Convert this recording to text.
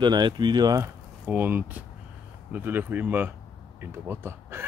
Night Video auch und natürlich wie immer in der Water.